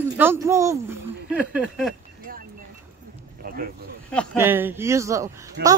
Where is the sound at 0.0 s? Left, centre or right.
Centre.